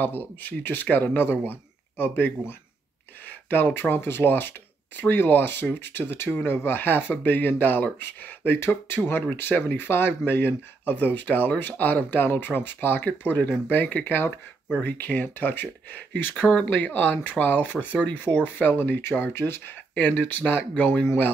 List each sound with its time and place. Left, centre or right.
0.0 s speech: left
8.5 s speech: left
20.2 s speech: left